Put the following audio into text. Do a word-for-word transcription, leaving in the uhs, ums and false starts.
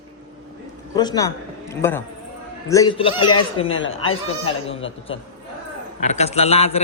कृष्णा, बरं, लगेच तुला खाली आईस्क्रीम न्यायला, आईस्क्रीम खायला घेऊन जातो, चल. अरे कसला लाज.